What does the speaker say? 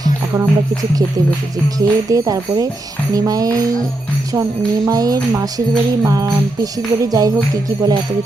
এখন আমরা কিছু খেতে বসেছি। খেয়ে দিয়ে তারপরে নিমাইয়ের মাসির বাড়ি, পিসির বাড়ি, যাই হোক কী কী বলে এত।